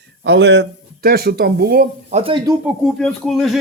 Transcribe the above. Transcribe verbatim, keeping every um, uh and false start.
Але те, що там було, а це йду по Куп'янську, лежить.